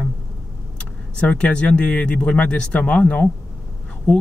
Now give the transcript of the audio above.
Ça occasionne des brûlements d'estomac, non?